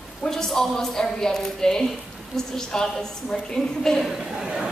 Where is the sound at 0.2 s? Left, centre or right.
Centre.